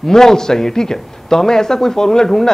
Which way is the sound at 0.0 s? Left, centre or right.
Centre.